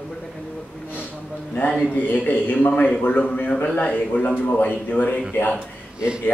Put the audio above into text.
නෑ ඉතින් ඒක එහෙමම ඒගොල්ලොම මේව කළා. ඒගොල්ලන්ගේම වෛද්‍යවරයෙක් එයා.